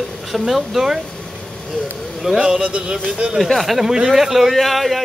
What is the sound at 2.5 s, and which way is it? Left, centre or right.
Speech, right.